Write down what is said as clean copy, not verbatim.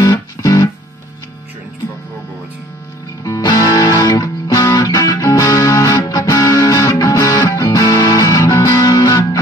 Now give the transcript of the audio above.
Что-нибудь попробовать.